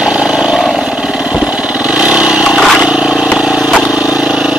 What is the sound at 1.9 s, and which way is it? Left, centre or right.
Vehicle, centre.